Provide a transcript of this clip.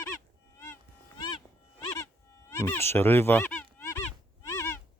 Przerywa.